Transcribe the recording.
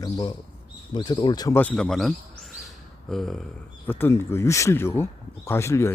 뭐 저도 오늘 처음 봤습니다만은 어떤 그 유실류, 과실류.